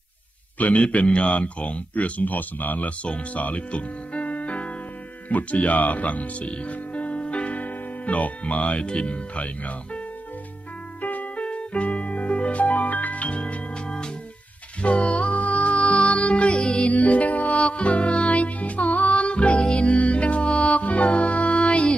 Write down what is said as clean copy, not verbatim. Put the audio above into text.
เพลงนี้เป็นงานของเอื้อสุนทรสนานและทรงสาลิตุล บุษยารังสี ดอกไม้ถิ่นไทยงาม หอมกลิ่นดอกไม้หอมกลิ่นดอกไม้